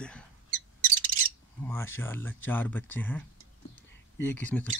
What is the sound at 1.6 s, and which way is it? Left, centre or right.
Speech, centre.